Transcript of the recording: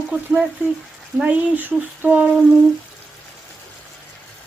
Котлети на іншу сторону.